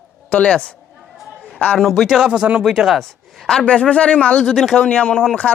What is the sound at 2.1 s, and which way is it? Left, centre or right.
Speech, centre.